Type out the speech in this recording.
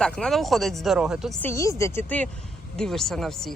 Так, треба уходити з дороги. Тут всі їздять, і ти дивишся на всіх.